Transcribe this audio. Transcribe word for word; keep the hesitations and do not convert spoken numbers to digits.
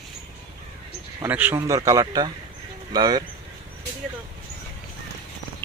অনেক সুন্দর কালারটা লাউয়ের।